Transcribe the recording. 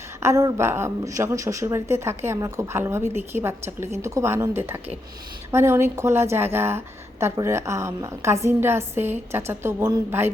আর ওর যখন শ্বশুরবাড়িতে থাকে আমরা খুব ভালোভাবে দেখি বাচ্চাগুলো কিন্তু খুব আনন্দে থাকে, মানে অনেক খোলা জায়গা, তারপরে কাজিনরা আছে, চাচাতো বোন ভাই।